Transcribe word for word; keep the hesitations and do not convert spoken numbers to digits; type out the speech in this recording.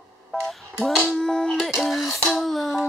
One is the